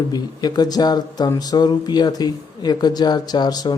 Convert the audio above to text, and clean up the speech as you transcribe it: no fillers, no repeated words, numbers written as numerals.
1300 રૂપિયાથી 1400.